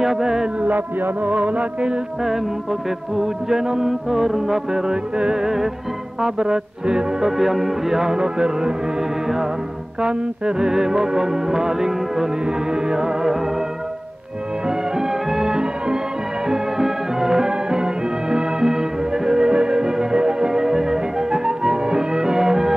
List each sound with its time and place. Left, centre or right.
0.0 s music: centre
0.6 s music: right
3.2 s music: centre
7.3 s music: centre
10.0 s music: centre
14.7 s music: centre